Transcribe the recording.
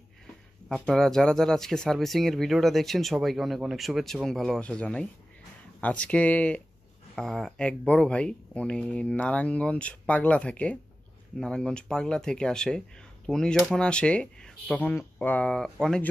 আপনারা যারা যারা আজকে সার্ভিসিংয়ের ভিডিওটা দেখছেন সবাইকে অনেক অনেক শুভেচ্ছা এবং ভালোবাসা জানাই। আজকে এক বড় ভাই, উনি নারায়ণগঞ্জ পাগলা থাকে, নারায়ণগঞ্জ পাগলা থেকে আসে। তো উনি যখন আসে তখন অনেক।